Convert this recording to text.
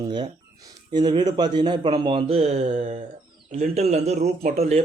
இந்த வீடு பார்த்தீங்கன்னா இப்போ நம்ம வந்து லிண்டல்லேருந்து ரூப் மட்டும் லே.